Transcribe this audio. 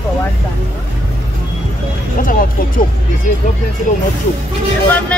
Fɔ wata. What about fɔ chok? Dɛn se gɔvmɛnt se lɛ wi nɔ chok. Di gɔvmɛnt.